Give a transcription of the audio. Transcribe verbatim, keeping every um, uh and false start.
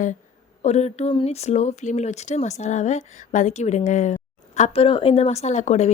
ஒரு two minutes low ஃப்ளேமில் வச்சுட்டு மசாலாவை வதக்கி விடுங்க. அப்புறம் இந்த மசாலா கூடவே.